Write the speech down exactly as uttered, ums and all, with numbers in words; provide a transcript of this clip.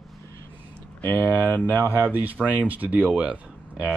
And now have these frames to deal with.